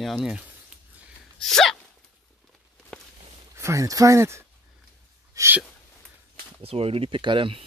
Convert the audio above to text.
Yeah, I'm here. Find it, find it. That's where we do the pick of them.